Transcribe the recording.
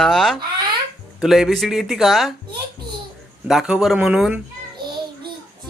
तुला ABCD येते का? दाखव बरं म्हणून. A B.